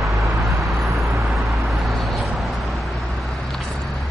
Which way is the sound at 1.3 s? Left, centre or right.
Centre.